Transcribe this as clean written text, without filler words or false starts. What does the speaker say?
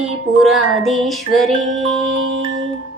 పురాధీశ్వరీ.